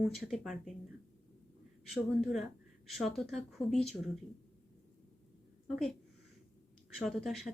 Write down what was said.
পৌঁছাতে পারবেন না। সো বন্ধুরা, সততা খুবই জরুরি। ওকে, সততার সাথে।